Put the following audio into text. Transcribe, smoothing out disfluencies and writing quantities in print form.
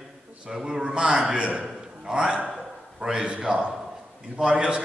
So we'll remind you of it. All right? Praise God. Anybody else?